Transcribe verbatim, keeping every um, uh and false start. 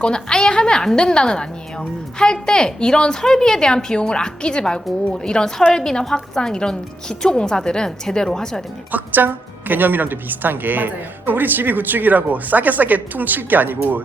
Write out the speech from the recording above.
이거는 아예 하면 안 된다는 아니에요. 음. 할 때 이런 설비에 대한 비용을 아끼지 말고 이런 설비나 확장 이런 기초 공사들은 제대로 하셔야 됩니다. 확장 개념이랑도 비슷한 게 맞아요. 우리 집이 구축이라고 싸게 싸게 퉁칠 게 아니고.